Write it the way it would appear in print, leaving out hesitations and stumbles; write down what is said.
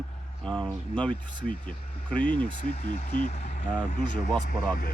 навіть в світі, в Україні, в світі, який дуже вас порадує.